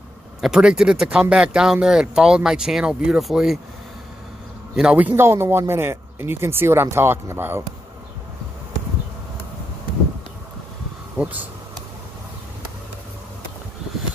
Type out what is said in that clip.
I predicted it to come back down there. It followed my channel beautifully. You know, we can go in the 1 minute and you can see what I'm talking about. Whoops.